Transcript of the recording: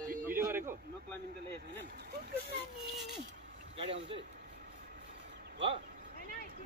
Video गरेको? No climbing त ल्याएको छैन नि। गाडी आउँदैछ है। भयो।